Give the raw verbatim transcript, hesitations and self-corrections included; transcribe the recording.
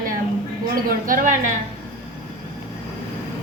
આમ ગોળ ગોળ કરવાના.